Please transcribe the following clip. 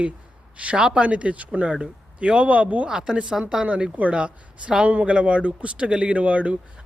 శాపాన్ని తెచ్చుకున్నాడు. యోవాబు అతని సంతానానికి కూడా స్రావము గలవాడు, కుష్ట కలిగిన వాడు.